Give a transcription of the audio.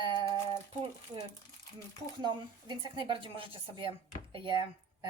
Puchną, więc jak najbardziej możecie sobie je